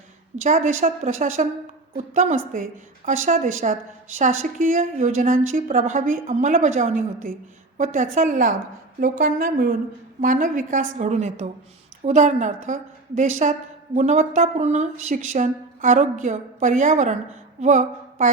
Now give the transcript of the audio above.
ज्या देशात प्रशासन उत्तम असते, अशा देशात शासकीय योजनांची प्रभावी अंमलबजावणी होते व त्याचा लाभ लोकांना मिळून मानव विकास घडून येतो. उदाहरणार्थ, देशात गुणवत्तापूर्ण शिक्षण, आरोग्य, पर्यावरण व.